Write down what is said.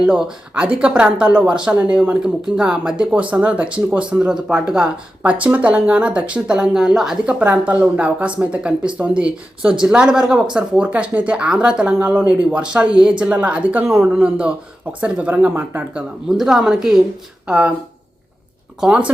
అధిక ప్రాంతాల్లో వర్షాలు అనేవి మనకి ముఖ్యంగా మధ్య కోస్తాంధ్ర, దక్షిణ కోస్తాంధ్రతో పాటుగా పశ్చిమ తెలంగాణ, దక్షిణ తెలంగాణలో అధిక ప్రాంతాల్లో ఉండే అవకాశం అయితే కనిపిస్తోంది. సో జిల్లాల వారీగా ఒకసారి ఫోర్కాస్ట్ అయితే ఆంధ్ర తెలంగాణలో నేడు వర్షాలు ఏ జిల్లాలో అధికంగా ఉండనుందో ఒకసారి వివరంగా మాట్లాడుకుందాం. ముందుగా మనకి